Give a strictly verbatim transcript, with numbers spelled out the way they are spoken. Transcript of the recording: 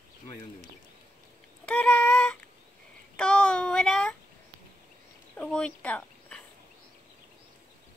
まあ読んでみて。トラトラ動いた。